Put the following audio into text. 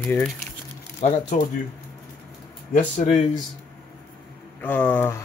Here, like I told you, yesterday's